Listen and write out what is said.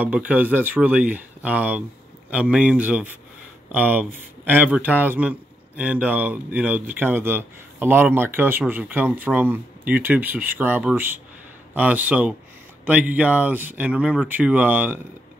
Because that's really a means of advertisement, and you know, kind of a lot of my customers have come from YouTube subscribers. So thank you guys, and remember to